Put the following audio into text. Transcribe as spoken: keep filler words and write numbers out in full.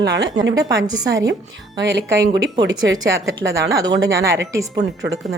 ഞാനിവിടെ പഞ്ചസാരയും ഏലക്കായും കൂടി പൊടിച്ച് ചേർത്തിട്ടുള്ളതാണ്. അതുകൊണ്ട് ഞാൻ അര ടീസ്പൂൺ ഇട്ട് കൊടുക്കുന്നുണ്ട്.